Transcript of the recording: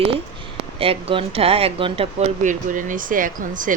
1 ঘন্টা পর বের করে নিছি। এখন।